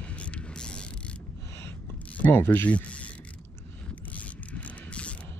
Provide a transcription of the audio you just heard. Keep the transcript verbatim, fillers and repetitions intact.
Come on, fishy.